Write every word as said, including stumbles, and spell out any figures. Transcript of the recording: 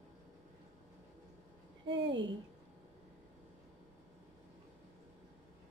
Hey.